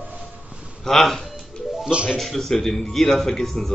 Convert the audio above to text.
Ha! Noch ein Schlüssel, den jeder vergessen soll.